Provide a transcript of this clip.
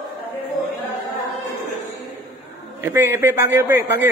Epi, Epi, panggil, Epi, panggil.